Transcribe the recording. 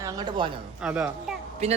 അങ്ങോട്ട് പോകാനാണോ? അതാ. പിന്നെ.